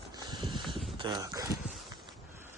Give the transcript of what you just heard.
Так.